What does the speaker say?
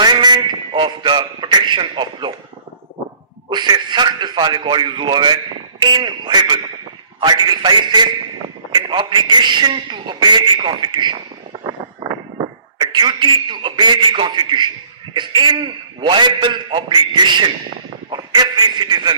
Enjoyment of the protection of law. उससे सख्त अल्फाज एक और यूज हुआ है, inviolable. Article 5 says an obligation to obey the Constitution, a duty to obey the Constitution is inviolable obligation of every citizen.